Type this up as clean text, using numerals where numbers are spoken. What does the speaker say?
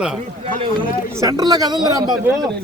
సెంటర్లో కదలరా బాబు.